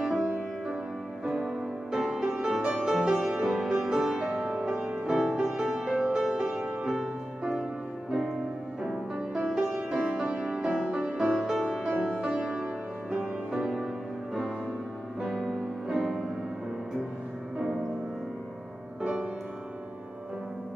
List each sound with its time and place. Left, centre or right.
0.0 s music: centre
8.8 s music: centre
9.5 s music: centre
15.9 s music: centre